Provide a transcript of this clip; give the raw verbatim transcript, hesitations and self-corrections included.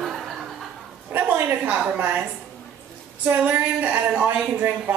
But I'm willing to compromise. So I learned at an all-you-can-drink